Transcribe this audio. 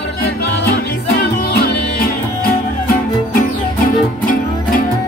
De todos mis amores.